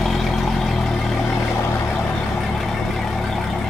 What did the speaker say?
(no speech)